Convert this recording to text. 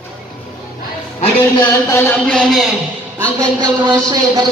Agad na ang tala ang biyahe. Ang gandang Roche.